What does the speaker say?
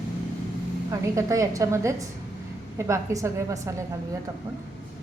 आणि आता याच्यामध्येच हे बाकी सगळे मसाले घालूयात आपण.